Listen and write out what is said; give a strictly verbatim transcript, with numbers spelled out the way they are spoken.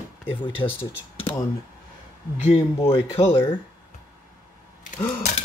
If we test it on Game Boy Color,